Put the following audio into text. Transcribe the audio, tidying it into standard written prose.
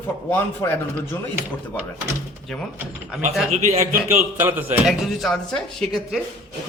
One for অ্যাডাল্টের জন্য use করতে পারবেন। যেমন আমি আচ্ছা, যদি একজন কেউ চালাতে চায়, একজন যদি চালাতে চায় সেক্ষেত্রে।